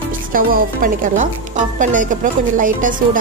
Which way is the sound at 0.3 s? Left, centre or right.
Right.